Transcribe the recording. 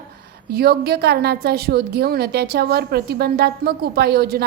योग्य कारणाचा शोध घेऊन त्याच्यावर प्रतिबंधात्मक उपाययोजना.